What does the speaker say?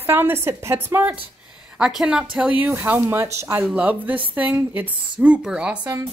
Found this at PetSmart. I cannot tell you how much I love this thing. It's super awesome.